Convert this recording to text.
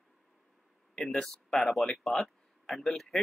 in this parabolic path and will hit